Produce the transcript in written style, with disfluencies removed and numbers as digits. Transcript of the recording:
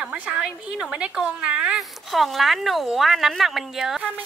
เมื่อเช้าเองพี่หนูไม่ได้โกงนะ ของร้านหนูอ่ะน้ำหนักมันเยอะถ้าไม่